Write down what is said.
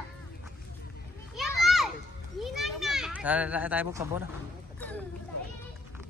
Em ơi, nhìn anh này. Đây, lại tay bố cầm bút nào.